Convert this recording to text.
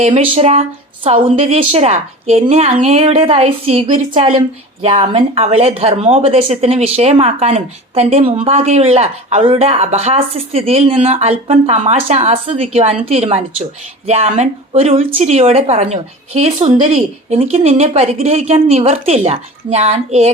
പ്രേമേശ്വര, സൗന്ദര്യേശ്വര, എന്നെ അങ്ങയുടേതായി സ്വീകരിച്ചാലും. രാമൻ അവളെ ധർമ്മോപദേശത്തിന് വിഷയമാക്കാനും തന്റെ മുമ്പാകെയുള്ള അവളുടെ അപഹാസ്യസ്ഥിതിയിൽ നിന്ന് അല്പം തമാശ ആസ്വദിക്കുവാനും തീരുമാനിച്ചു. രാമൻ ഒരു ഉൾച്ചിരിയോടെ പറഞ്ഞു, ഹേ സുന്ദരി, എനിക്ക് നിന്നെ പരിഗ്രഹിക്കാൻ നിവർത്തിയില്ല. ഞാൻ